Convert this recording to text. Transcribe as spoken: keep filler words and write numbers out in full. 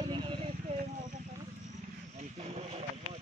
Link చేస్తే ఏమవుతుంటారు?